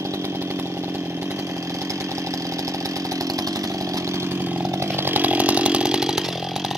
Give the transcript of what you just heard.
(no speech)